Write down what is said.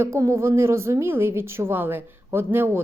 Якому вони розуміли і відчували одне.